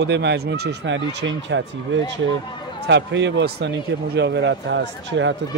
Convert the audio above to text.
خود مجموعه چشمه علی، چه این کتیبه، چه تپه باستانی که مجاورت هست، چه حتی.